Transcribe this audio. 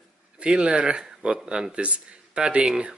filler and this padding.